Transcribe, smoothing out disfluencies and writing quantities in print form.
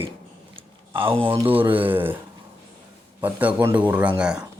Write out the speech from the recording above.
அவங்க வந்து ஒரு 10 அக்கௌண்ட்டுக்கு விட்றாங்க.